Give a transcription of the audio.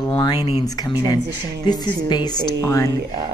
Linings coming in. This is based on